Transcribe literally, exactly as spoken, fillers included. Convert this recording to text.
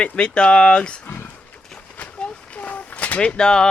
Wait, wait, dogs. Wait, dogs.